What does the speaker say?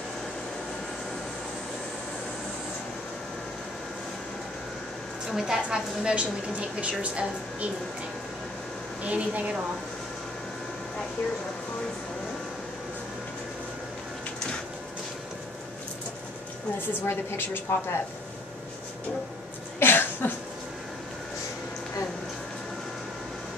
And with that type of emotion, we can take pictures of anything. Anything at all. Back here is our console. And this is where the pictures pop up.